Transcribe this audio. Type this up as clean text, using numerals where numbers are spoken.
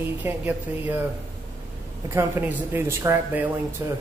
You can't get the companies that do the scrap baling to